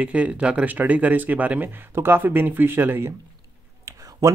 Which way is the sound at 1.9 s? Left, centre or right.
Right.